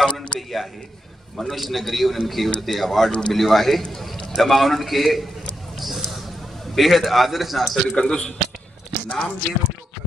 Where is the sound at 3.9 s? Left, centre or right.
Centre.